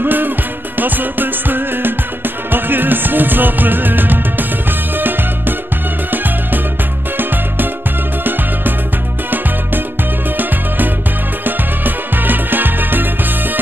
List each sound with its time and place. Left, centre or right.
0.0 s music: right
8.2 s music: right
11.4 s music: right